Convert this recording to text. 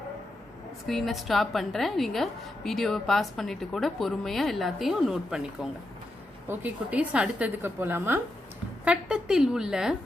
ஸ்க்ரீனை ஸ்டாப் பண்ணுறேன். நீங்கள் வீடியோவை பாஸ் பண்ணிட்டு கூட பொறுமையாக எல்லாத்தையும் நோட் பண்ணிக்கோங்க. ஓகே குட்டீஸ், அடுத்ததுக்கு போகலாமா? கட்டத்தில் உள்ள